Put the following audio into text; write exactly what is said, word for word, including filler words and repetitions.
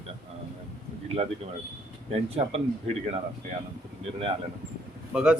अं, जिल्हाधिकारी मॅडम, त्यांची आपण भेट घेणार आहात का यानंतर, निर्णय आल्यानंतर? बघा.